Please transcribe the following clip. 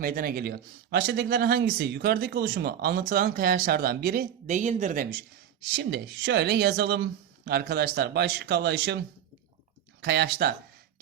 Meydana geliyor. Aşağıdakilerin hangisi yukarıdaki oluşumu anlatılan kayaçlardan biri değildir demiş. Şimdi şöyle yazalım arkadaşlar. Başkalaşım kayaçlar.